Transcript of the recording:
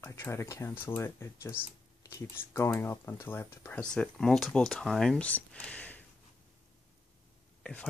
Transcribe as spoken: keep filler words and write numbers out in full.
I try to cancel it, it just keeps going up until I have to press it multiple times. If